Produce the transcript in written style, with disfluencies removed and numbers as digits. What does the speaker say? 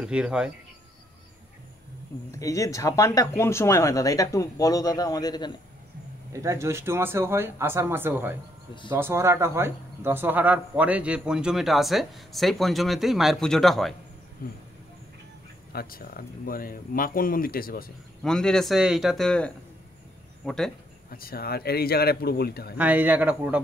ভিড় হয়। এই যে ঝাপানটা কোন সময় হয় দাদা, এটা একটু বলো দাদা আমাদের এখানে। এটা জ্যৈষ্ঠ মাসেও হয়, আষাঢ় মাসেও হয়। দশহরাটা হয়, দশহরার পরে যে পঞ্চমীটা আসে সেই পঞ্চমীতেই মায়ের পুজোটা হয়। আচ্ছা, মানে মা কোন মন্দিরটা এসে বসে? মন্দির এসে এইটাতে ওঠে। আচ্ছা, আর এই জায়গাটা পুরো বলিটা হয়? হ্যাঁ, এই জায়গাটা পুরোটা।